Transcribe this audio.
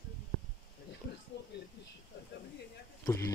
Блин.